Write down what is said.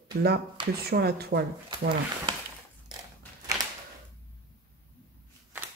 là que sur la toile. Voilà.